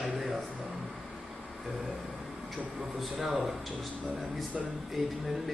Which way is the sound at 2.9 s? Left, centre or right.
Centre.